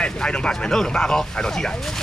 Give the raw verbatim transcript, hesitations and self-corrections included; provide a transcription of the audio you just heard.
来两百一片好，两百箍，来大姊来。